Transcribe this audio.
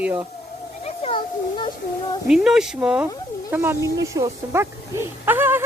Minnoş olsun, minnoş minnoş. Minnoş mu? Tamam, minnoş olsun bak. Aha.